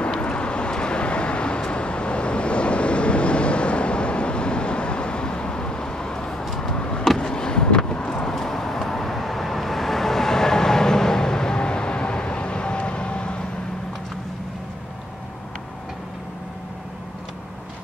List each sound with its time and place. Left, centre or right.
0.2 s vehicle: left